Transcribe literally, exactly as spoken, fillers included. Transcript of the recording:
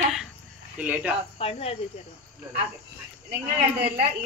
ലേറ്റാ. പണ്ട് ചേച്ചിയായിരുന്നു. നിങ്ങൾ രണ്ടുപേരില്ല.